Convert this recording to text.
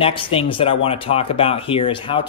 Next things that I want to talk about here is how